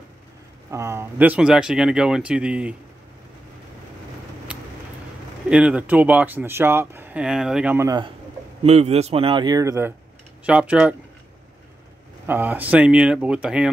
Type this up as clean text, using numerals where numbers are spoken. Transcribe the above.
This one's actually going to go into the toolbox in the shop, and I think I'm going to move this one out here to the shop truck. Same unit, but with the